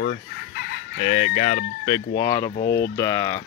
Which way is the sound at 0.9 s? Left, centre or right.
Left.